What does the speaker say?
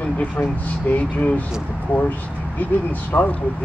Different stages of the course. He didn't start with